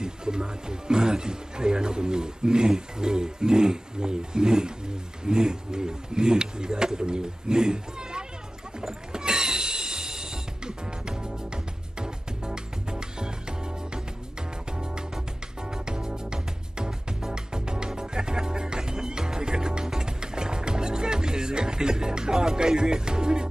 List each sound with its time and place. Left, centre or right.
0.0 s a man's voice: centre
8.8 s music: centre